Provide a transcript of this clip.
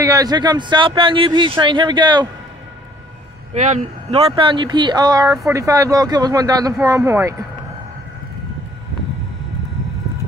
Hey guys, here comes southbound UP train. Here we go. We have northbound UP LR45 loco with 1004 on point.